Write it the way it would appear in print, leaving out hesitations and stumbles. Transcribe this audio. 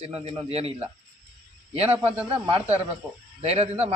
ಇನ್ನೊಂದು ಇನ್ನೊಂದು ಏನೂ ಇಲ್ಲ. ಏನಪ್ಪ ಅಂತಂದರೆ ಮಾಡ್ತಾ ಇರಬೇಕು ಧೈರ್ಯದಿಂದ.